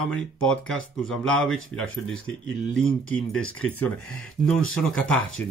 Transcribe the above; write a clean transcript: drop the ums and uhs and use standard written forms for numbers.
Podcast Dusan Vlahovic, vi lascio il link in descrizione. Non sono capace.